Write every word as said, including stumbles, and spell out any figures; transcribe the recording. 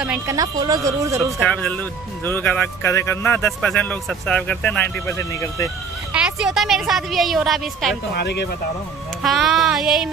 Comment करना, follow जरूर जरूर सब्सक्राइब जरूर जरूर करा करे करना। दस परसेंट लोग सब्सक्राइब करते हैं, नाइन्टी परसेंट नहीं करते। ऐसे होता है, मेरे साथ भी यही हो रहा है अभी इस टाइम तो। तुम्हारे के बता रहा हूँ। हाँ यही।